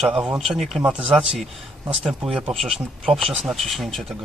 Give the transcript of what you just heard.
A włączenie klimatyzacji następuje poprzez naciśnięcie tego.